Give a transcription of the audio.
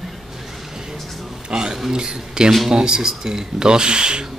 Ah, no, Tiempo. No es este. 2.